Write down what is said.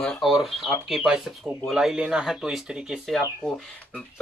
और आपके बाइसेप्स को गोलाई लेना है तो इस तरीके से आपको।